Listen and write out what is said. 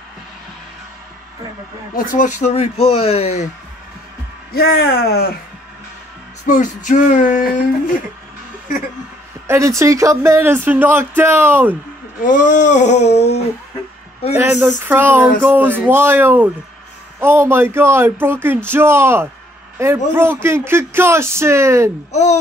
Let's watch the replay. Yeah! Smash the chain! And the teacup man has been knocked down! Oh! And the crowd goes wild! Oh my god, broken jaw! And broken concussion! Oh!